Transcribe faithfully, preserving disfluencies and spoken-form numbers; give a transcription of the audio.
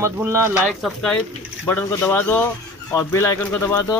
मत भूलना, like subscribe button को दबा दो और बेल आइकन को दबा दो।